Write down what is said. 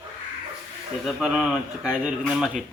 సీతాఫలం మంచి కాయ దొరికిందని మా చెట్టు.